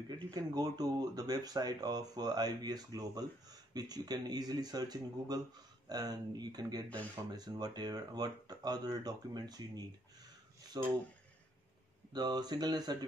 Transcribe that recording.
You can go to the website of IVS Global, which you can easily search in Google, and you can get the information, what other documents you need. So the singleness certificate.